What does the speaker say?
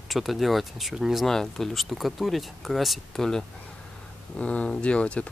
Что-то делать, еще не знаю, то ли штукатурить, красить, то ли делать эту.